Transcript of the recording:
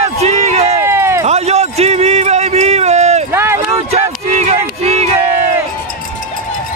Sigue, Ayotzi vive y vive. La lucha sigue y sigue.